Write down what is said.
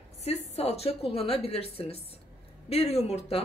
Siz salça kullanabilirsiniz. Bir yumurta.